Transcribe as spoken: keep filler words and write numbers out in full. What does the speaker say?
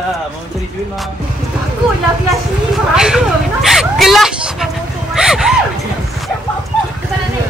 Mau cari duit mah. Takutlah kelas ni bahaya. Kelas.